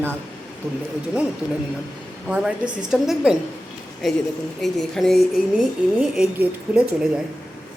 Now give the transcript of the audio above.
না তুললে, ওই জন্য আমি তুলে নিলাম। আমার বাড়িতে সিস্টেম দেখবেন, এই যে দেখুন, এই যে এখানে ইনি এই গেট খুলে চলে যায়।